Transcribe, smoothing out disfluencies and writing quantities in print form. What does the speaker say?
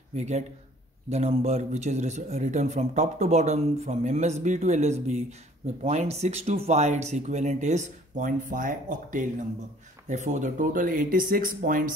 We get the number which is written from top to bottom, from MSB to LSB, 0.625, its equivalent is 0.5 octal number. Therefore, the total 86.